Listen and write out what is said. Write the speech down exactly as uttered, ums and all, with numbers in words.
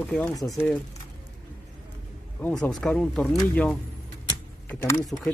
Que vamos a hacer, vamos a buscar un tornillo que también sujete.